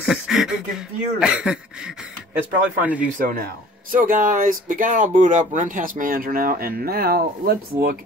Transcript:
Stupid computer. It's probably fine to do so now. So guys, we got it all booted up, we're in Task Manager now, and now let's look.